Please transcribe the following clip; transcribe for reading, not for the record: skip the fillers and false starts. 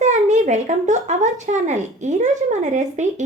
అండి, welcome to our channel. ఈరోజు మన రెసిపీ.